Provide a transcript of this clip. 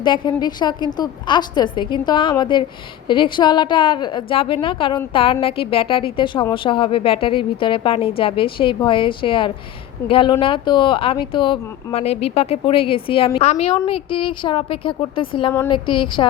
দেখেন রিক্সা কিন্তু আসতেছে, কিন্তু আমাদের রিক্সাওয়ালাটা আর যাবে না, কারণ তার নাকি ব্যাটারিতে সমস্যা হবে, ব্যাটারির ভিতরে পানি যাবে, সেই ভয়ে সে আর গেল না। তো আমি তো মানে বিপাকে পড়ে গেছি। আমি অন্য একটি রিক্সার অপেক্ষা করতেছিলাম, অন্য একটি রিক্সা।